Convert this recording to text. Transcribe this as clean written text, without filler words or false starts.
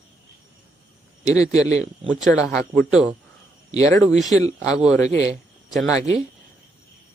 ಈ ರೀತಿಯಲ್ಲಿ ಮುಚ್ಚಳ ಹಾಕಿಬಿಟ್ಟು 2 ವಿಶಿಲ್ ಆಗುವವರೆಗೆ ಚೆನ್ನಾಗಿ.